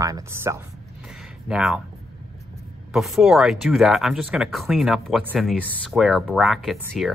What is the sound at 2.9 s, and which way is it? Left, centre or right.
Speech, centre.